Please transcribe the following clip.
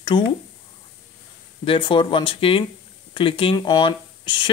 2. Therefore, once again clicking on shift.